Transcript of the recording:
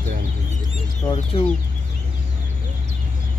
32.